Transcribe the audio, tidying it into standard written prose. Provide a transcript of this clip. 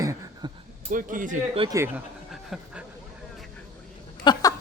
골킥이지, 골킥.